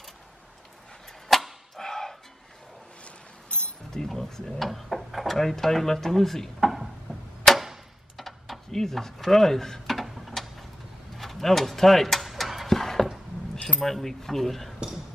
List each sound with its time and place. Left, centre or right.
1.3 s arrow: centre
1.8 s music: centre
3.4 s a sound: left
3.9 s speech: left
4.3 s speech: centre
6.6 s a sound: centre
7.5 s arrow: centre
8.2 s speech: centre
9.9 s a sound: centre
13.7 s speech: centre